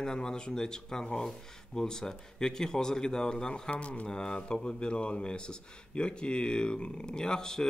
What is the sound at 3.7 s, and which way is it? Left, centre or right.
Speech, left.